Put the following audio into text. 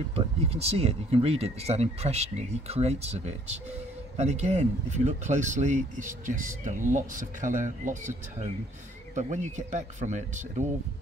But you can see it, you can read it, it's that impression that he creates of it. And again, if you look closely, it's just lots of colour, lots of tone. But when you get back from it, it all